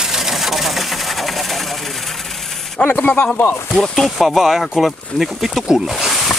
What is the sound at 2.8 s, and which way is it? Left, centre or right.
Speech, left.